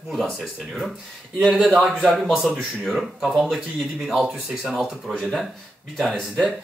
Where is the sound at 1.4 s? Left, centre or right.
Centre.